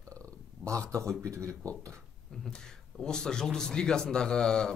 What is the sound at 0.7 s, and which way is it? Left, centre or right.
Speech, right.